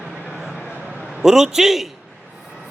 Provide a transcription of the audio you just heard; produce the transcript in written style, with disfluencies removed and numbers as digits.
રુચિ.